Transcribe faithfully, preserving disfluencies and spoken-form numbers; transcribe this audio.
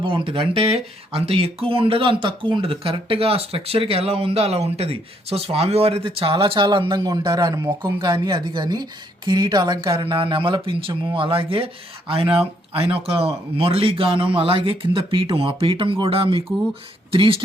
బాగుంటుంది. అంటే అంత ఎక్కువ ఉండదు, అంత తక్కువ ఉండదు. కరెక్ట్గా ఆ స్ట్రక్చర్కి ఎలా ఉందో అలా ఉంటుంది. సో స్వామివారు అయితే చాలా చాలా అందంగా ఉంటారు. ఆయన ముఖం కానీ అది కానీ, కిరీట అలంకరణ, నెమల పింఛము, అలాగే ఆయన ఆయన ఒక మురళీ గానం, అలాగే కింద పీఠం. ఆ పీఠం కూడా మీకు త్రీ.